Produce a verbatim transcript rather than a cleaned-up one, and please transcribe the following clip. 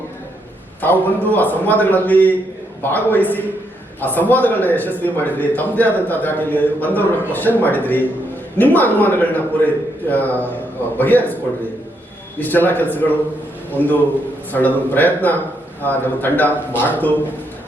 ತಾವು ಬಂದು ಆ ಸಂವಾದಗಳಲ್ಲಿ ಭಾಗವಹಿಸಿ ಆ ಸಂವಾದಗಳನ್ನ ಯಶಸ್ವಿ ಮಾಡಿದ್ರಿ. ತಮ್ಮದೇ ಆದಂಥ ಧಾಟಿಯಲ್ಲಿ ಬಂದವ್ರನ್ನ ಕ್ವಶನ್ ಮಾಡಿದ್ರಿ, ನಿಮ್ಮ ಅನುಮಾನಗಳನ್ನ ಪೂರೈ ಆ, ಬಗೆಹರಿಸ್ಕೊಂಡ್ರಿ. ಇಷ್ಟೆಲ್ಲ ಕೆಲಸಗಳು ಒಂದು ಸಣ್ಣದೊಂದು ಪ್ರಯತ್ನ ಆ, ನಮ್ಮ ತಂಡ ಮಾಡ್ತು.